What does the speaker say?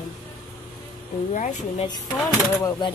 Ooh, I makes fun robot.